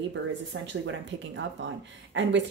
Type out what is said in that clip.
Labor is essentially what I'm picking up on. And with